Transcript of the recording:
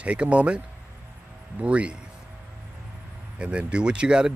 Take a moment, breathe, and then do what you got to do.